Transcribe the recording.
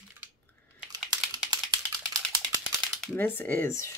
This is